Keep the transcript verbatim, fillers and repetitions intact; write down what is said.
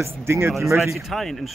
Aber das war Dinge, die möchte ich Italien in.